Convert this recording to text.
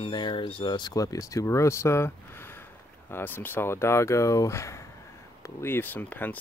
There's Asclepias tuberosa, some Solidago, I believe some